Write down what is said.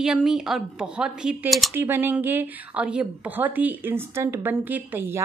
Yummy और बहुत ही tasty बनेंगे और ये बहुत ही इंस्टेंट बनके तैयार।